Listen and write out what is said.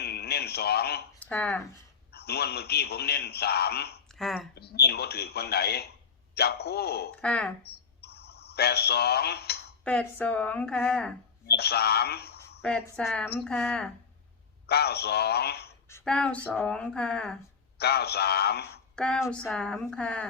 เน้นสอง ค่ะ งวดเมื่อกี้ผมเน้นสาม ค่ะ เน้นบ่ถือคนไหน จับคู่ ค่ะ 82 82ค่ะ 83 83ค่ะ 92 92ค่ะ 93 93ค่ะ